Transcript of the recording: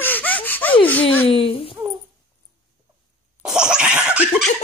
Baby.